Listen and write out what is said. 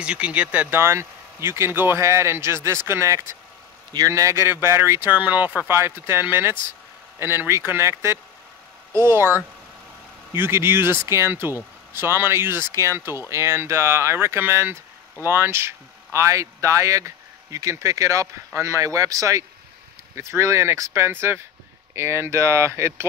You can get that done. You can go ahead and just disconnect your negative battery terminal for 5 to 10 minutes and then reconnect it, or you could use a scan tool. So I'm going to use a scan tool, and I recommend Launch iDiag. You can pick it up on my website. It's really inexpensive, and it